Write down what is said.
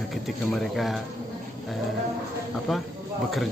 Ketika mereka bekerja.